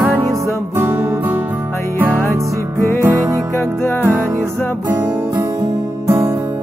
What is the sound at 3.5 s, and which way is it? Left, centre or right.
Music, left.